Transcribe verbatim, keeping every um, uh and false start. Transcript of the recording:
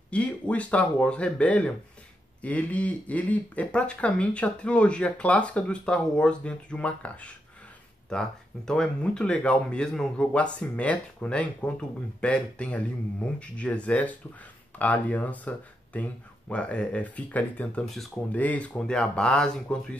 E o Star Wars Rebellion, ele, ele é praticamente a trilogia clássica do Star Wars dentro de uma caixa. Tá? Então é muito legal mesmo, é um jogo assimétrico, né? Enquanto o Império tem ali um monte de exército, a Aliança tem, é, é, fica ali tentando se esconder, esconder a base, enquanto isso